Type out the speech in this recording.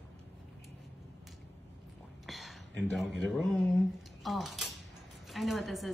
And don't get it wrong. Oh, I know what this is.